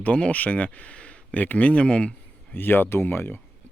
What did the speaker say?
Доношення, як мінімум, я думаю.